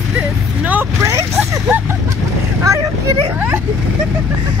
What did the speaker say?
No brakes? Are you kidding?